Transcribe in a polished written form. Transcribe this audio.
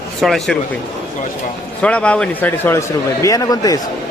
1600 रुपये. 1652, 1650 रुपये. बियाणं कोणतं आहे?